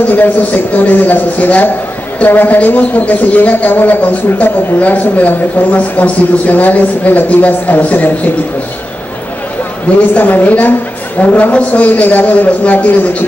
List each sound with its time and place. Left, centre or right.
0.1 s speech: left
9.9 s a man's voice: left